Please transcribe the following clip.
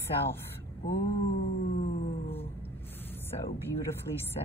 Self. Ooh, so beautifully said.